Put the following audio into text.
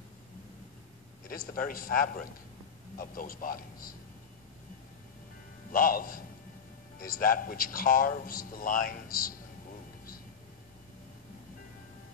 It is the very fabric of those bodies. Love is that which carves the lines and grooves.